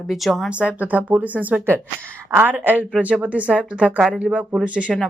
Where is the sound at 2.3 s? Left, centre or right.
Right.